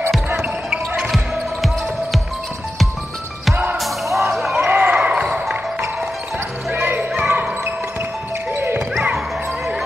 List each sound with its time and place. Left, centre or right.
0.4 s basketball bounce: centre
3.7 s music: centre
4.3 s basketball bounce: centre
4.6 s basketball bounce: right
4.9 s basketball bounce: centre
6.7 s basketball bounce: right
8.5 s music: right